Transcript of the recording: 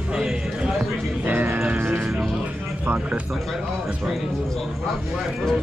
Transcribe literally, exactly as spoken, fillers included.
And Fog Crystal as well.